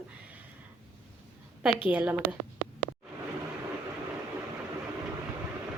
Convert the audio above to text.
Pack ചെയ്യാമല്ലോ നമുക്ക്.